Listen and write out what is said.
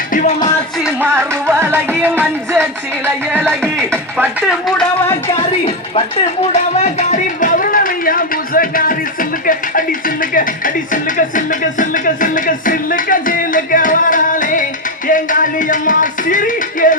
இவ மாசி மாறுவழகி மஞ்ச சீல இலகி பட்டு புடவை காரி பட்டு புடவை காரி பௌர்ணமியா பூசக்காரி சில்லுக்க அடி சில்லுக்க அடி சில்லுக்க சில்லுக்க சில்லுக்க சில்லுக்க சில்லுக்க சில்லுக்க வராளே எங்காளியம்மா சிரி.